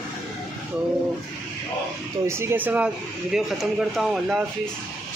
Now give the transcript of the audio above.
तो इसी के साथ वीडियो ख़त्म करता हूँ। अल्लाह हाफिज़।